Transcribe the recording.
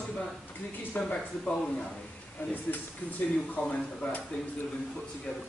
About, because it keeps going back to the bowling alley, and it's this continual comment about things that have been put together.